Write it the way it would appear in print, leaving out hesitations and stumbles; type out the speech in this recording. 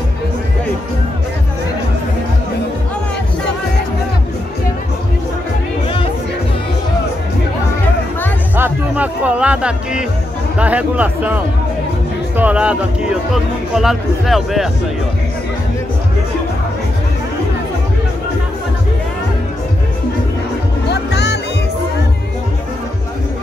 A turma colada aqui da regulação. Estourado aqui, ó. Todo mundo colado com o Zé Alberto aí, ó.